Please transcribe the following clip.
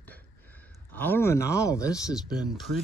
All in all, this has been pretty